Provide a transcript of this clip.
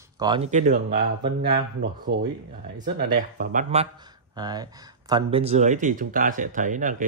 Có những cái đường vân ngang nổi khối. Đấy, rất là đẹp và bắt mắt. Đấy. Phần bên dưới thì chúng ta sẽ thấy là cái.